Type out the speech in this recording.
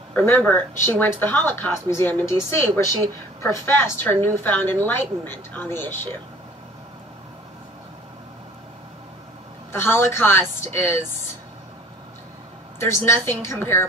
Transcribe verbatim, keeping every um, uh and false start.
Remember, she went to the Holocaust Museum in D C, where she professed her newfound enlightenment on the issue. The Holocaust is, there's nothing comparable.